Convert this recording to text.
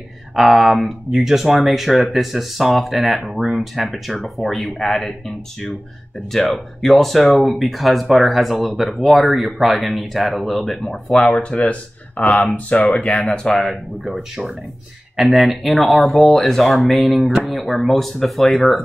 You just want to make sure that this is soft and at room temperature before you add it into the dough. You also, because butter has a little bit of water, you're probably going to need to add a little bit more flour to this. So again, that's why I would go with shortening. And then in our bowl is our main ingredient where most of the flavor